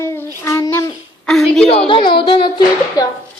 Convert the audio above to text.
Annem Peki de oradan atıyorduk ya.